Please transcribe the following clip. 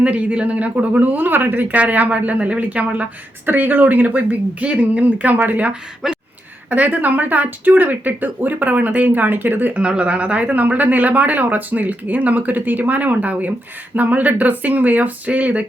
രീതിയിലൊന്നും ഇങ്ങനെ കുണുകുണൂന്ന് പറഞ്ഞിട്ട് കരയാൻ പാടില്ല, നിലവിളിക്കാൻ പാടില്ല, സ്ത്രീകളോട് ഇങ്ങനെ പോയി ബിഗ് ചെയ്ത് ഇങ്ങനെ നിൽക്കാൻ പാടില്ല. അതായത് നമ്മളുടെ ആറ്റിറ്റ്യൂഡ് വിട്ടിട്ട് ഒരു പ്രവണതയും കാണിക്കരുത് എന്നുള്ളതാണ്. അതായത് നമ്മളുടെ നിലപാടിൽ ഉറച്ചു നിൽക്കുകയും നമുക്കൊരു തീരുമാനം ഉണ്ടാവുകയും നമ്മളുടെ dressing way of style ഇതൊക്കെ.